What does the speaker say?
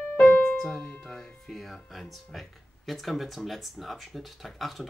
1, 2, 3, 4, 1, weg. Jetzt kommen wir zum letzten Abschnitt, Takt 88.